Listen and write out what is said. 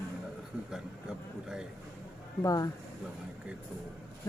คือกันกับผู้ไทย บ่ เราให้ไก่โต